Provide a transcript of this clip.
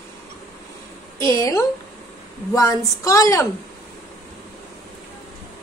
In ones column.